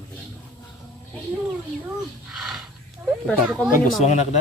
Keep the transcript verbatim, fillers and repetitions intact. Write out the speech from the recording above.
Presko kamo ni ma'am. Buswang na.